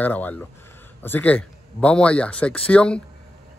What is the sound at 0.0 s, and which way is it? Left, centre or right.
Speech, centre.